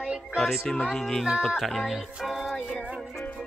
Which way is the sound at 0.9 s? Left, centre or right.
Centre.